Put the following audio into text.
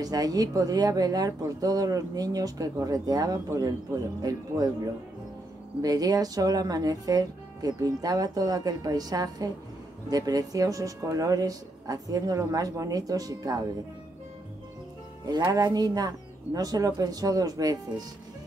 Desde allí podría velar por todos los niños que correteaban por el pueblo. Vería el sol amanecer, que pintaba todo aquel paisaje de preciosos colores, haciéndolo más bonito si cabe. El hada Nina no se lo pensó dos veces.